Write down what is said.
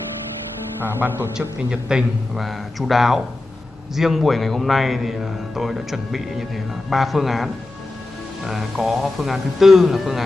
Ban tổ chức thì nhiệt tình và chu đáo. Riêng buổi ngày hôm nay thì tôi đã chuẩn bị như thế là 3 phương án. Có phương án thứ tư là phương án.